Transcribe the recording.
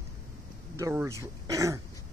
There was.